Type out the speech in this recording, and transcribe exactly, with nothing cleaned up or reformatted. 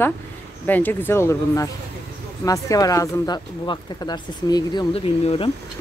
Bence güzel olur bunlar. Maske var ağzımda, bu vakte kadar sesim iyi gidiyor mu da bilmiyorum.